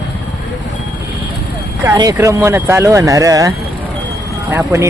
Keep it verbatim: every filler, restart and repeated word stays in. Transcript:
कार्यक्रम म्हणा चालू होणार. आपण.